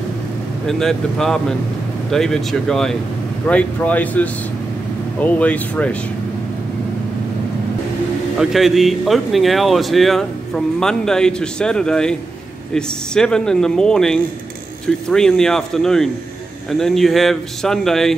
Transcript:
In that department, David's your guy. Great prices, always fresh. Okay, the opening hours here from Monday to Saturday is 7 in the morning to 3 in the afternoon. And then you have Sunday.